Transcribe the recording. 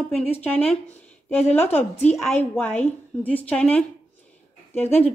In this channel, there's a lot of DIY in this channel. There's going to